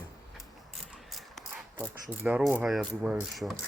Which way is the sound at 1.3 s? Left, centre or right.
Centre.